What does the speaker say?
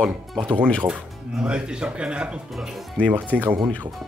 Mach doch Honig drauf. Aber ich habe keine Erdnussbutter drauf. Nee, mach 10 Gramm Honig drauf.